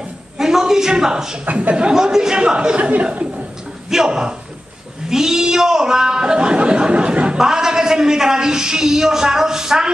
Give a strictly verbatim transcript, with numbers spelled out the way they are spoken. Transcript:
E non dice in faccia, non dice in faccia. Viola, Viola, bada che se mi tradisci io sarò sangue.